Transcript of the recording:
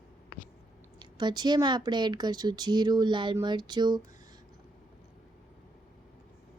પછી એમાં આપણે એડ કરશું જીરું, લાલ મરચું.